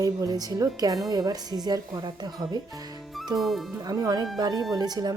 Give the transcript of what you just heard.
বলেছিল কেন এবার সিজার করাতে হবে। তো আমি অনেকবারই বলেছিলাম।